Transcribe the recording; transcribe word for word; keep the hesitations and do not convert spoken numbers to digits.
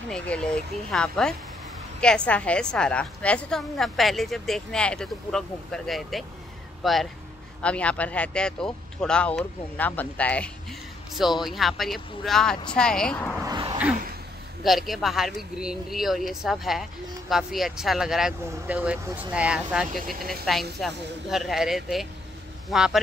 देखने के लिए कि यहाँ पर कैसा है सारा। वैसे तो हम पहले जब देखने आए थे तो पूरा घूम कर गए थे, पर अब यहाँ पर रहते हैं तो थोड़ा और घूमना बनता है। सो, यहाँ पर ये पूरा अच्छा है, घर के बाहर भी ग्रीनरी और ये सब है, काफ़ी अच्छा लग रहा है घूमते हुए, कुछ नया सा, क्योंकि इतने टाइम से हम घर रह रहे थे वहाँ पर।